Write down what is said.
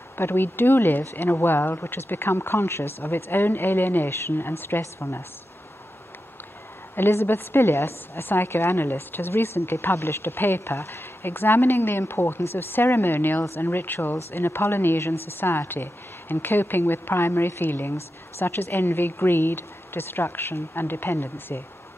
But we do live in a world which has become conscious of its own alienation and stressfulness. Elizabeth Spillius, a psychoanalyst, has recently published a paper examining the importance of ceremonials and rituals in a Polynesian society in coping with primary feelings such as envy, greed, destruction, and dependency.